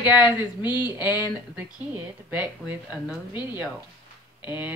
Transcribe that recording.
Guys, it's me and the kid back with another video. And